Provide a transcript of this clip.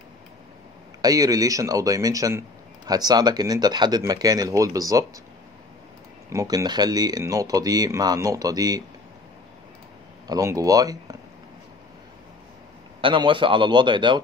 اي relation أو dimension هتساعدك ان انت تحدد مكان ال hole بالظبط. ممكن نخلي النقطة دي مع النقطة دي along Y. أنا موافق على الوضع ده.